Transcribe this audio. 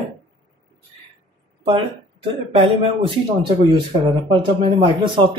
पर तो पहले मैं उसी लॉन्चर को यूज़ कर रहा था, पर जब मैंने माइक्रोसॉफ्ट